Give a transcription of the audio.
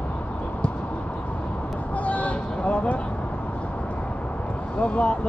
I love it. Love that.